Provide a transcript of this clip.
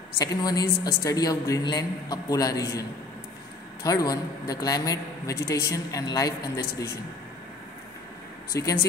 Second one is a study of Greenland, a polar region. Third one, the climate, vegetation and life in this region. So you can see.